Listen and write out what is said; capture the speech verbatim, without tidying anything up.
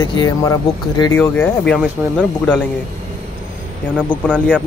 देखिए हमारा book ready हो गया है। अभी हम इसमें अंदर बुक डालेंगे। ये हमने बुक बना लिया।